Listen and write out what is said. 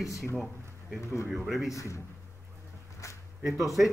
Brevísimo estudio, brevísimo. Estos hechos.